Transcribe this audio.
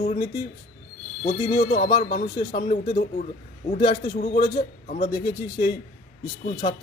দুর্নীতি প্রতিনিয়ত আবার মানুষের সামনে উঠে আসতে শুরু করেছে। আমরা দেখেছি সেই স্কুল ছাত্র।